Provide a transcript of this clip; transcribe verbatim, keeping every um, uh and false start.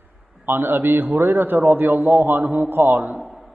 عن أبي هريرة رضي الله عنه قال.